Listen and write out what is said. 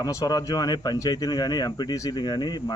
గ్రామ స్వరాజ్యం అనే పంచాయతీని కానీ ఎంపీటీసీని కానీ.